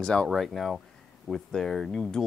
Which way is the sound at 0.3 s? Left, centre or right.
Centre.